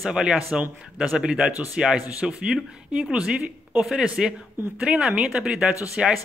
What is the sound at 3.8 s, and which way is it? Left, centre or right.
Speech, centre.